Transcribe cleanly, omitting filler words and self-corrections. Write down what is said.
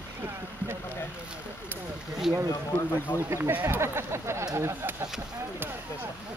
Yeah, that's pretty.